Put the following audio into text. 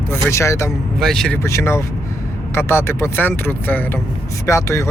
Зазвичай там ввечері починав катати по центру, це там з 5.